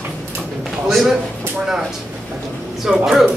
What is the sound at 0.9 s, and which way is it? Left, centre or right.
Speech, centre.